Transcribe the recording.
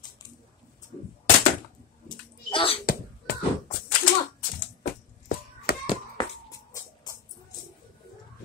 Come on.